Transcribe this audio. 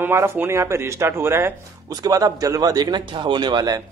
हमारा फोन यहाँ पे रिस्टार्ट हो रहा है, उसके बाद आप जलवा देखना क्या होने वाला है।